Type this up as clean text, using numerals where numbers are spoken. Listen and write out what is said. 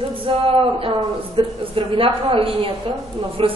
За здравината на линията, на връзка.